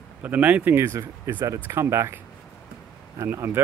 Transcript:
But the main thing is that it's come back, and I'm very